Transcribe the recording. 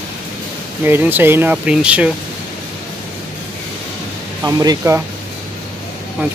Made in China, Prince, America. మంచి.